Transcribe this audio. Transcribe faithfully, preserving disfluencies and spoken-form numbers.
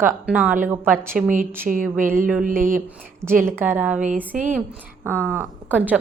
నాలుగు పచ్చిమిర్చి, వెల్లుల్లి, జీలకర్ర వేసి కొంచెం.